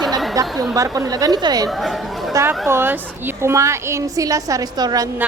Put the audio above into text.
Nag-dock yung barko nila. Ganito rin. Tapos, kumain sila sa restaurant na.